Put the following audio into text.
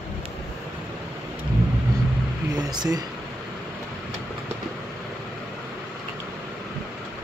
ये ऐसे।